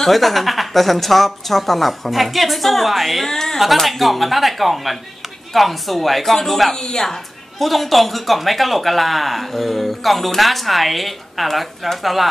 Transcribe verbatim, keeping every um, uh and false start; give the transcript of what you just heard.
เฮ้ยแต่ฉันแต่ฉันชอบชอบตลับเขานะ แพ็กเกจสวยเอาตั้งแต่กล่องมาตั้งแต่กล่องก่อนกล่องสวยกล่องดูแบบ ดีอ่ะ พูดตรงๆคือกล่องไม่กะโหลกกะลา เออ กล่องดูน่าใช้ อ่ะแล้วแล้วตลั